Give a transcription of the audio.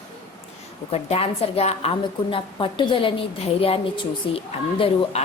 ఒక డాన్సర్గా ఆమెకున్న పట్టుదలని, ధైర్యాన్ని చూసి అందరూ.